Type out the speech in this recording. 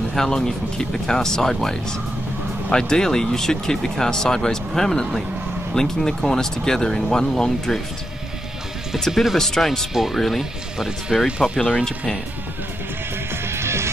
How long you can keep the car sideways. Ideally, you should keep the car sideways permanently, linking the corners together in one long drift. It's a bit of a strange sport really, but it's very popular in Japan.